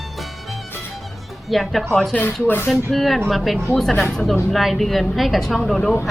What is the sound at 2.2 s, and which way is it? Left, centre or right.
Speech, left.